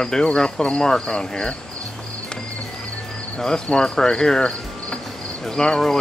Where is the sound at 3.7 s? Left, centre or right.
Left.